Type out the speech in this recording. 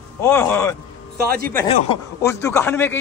ओए होए उस्ताद जी पहले उस दुकान में।